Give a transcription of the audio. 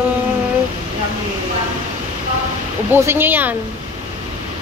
Ubusin nyo yan.